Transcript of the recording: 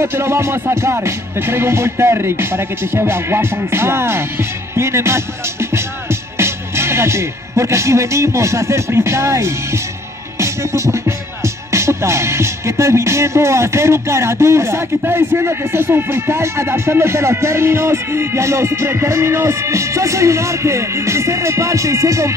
Te lo vamos a sacar. Te traigo un Bull Terrier para que te lleve a Guafancia. Ah, tiene más para pensar. Entonces lárgate, porque aquí venimos a hacer freestyle. Este es tu problema, puta, que estás viniendo a hacer un cara dura. O sea, que estás diciendo que sos un freestyle adaptándote a los términos y a los pretérminos. Yo soy un arte que se reparte y se comparte.